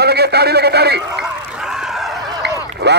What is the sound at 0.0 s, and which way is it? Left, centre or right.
A man's voice, right.